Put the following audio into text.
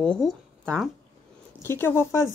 Forro, tá? O que que eu vou fazer?